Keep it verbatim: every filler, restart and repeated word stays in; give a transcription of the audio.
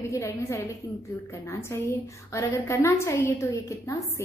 की डाइट में Cerelac include करना चाहिए और अगर करना चाहिए तो ये कितना।